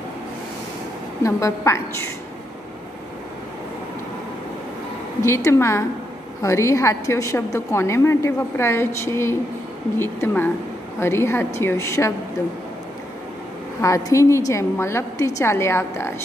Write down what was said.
Number 5, ગીતમાં હરિહાથિયો શબ્દ કોને માટે વપરાયો છે? ગીતમાં હરિહાથિયો શબ્દ હાથીની જેમ મલકતી ચાલે આવતા.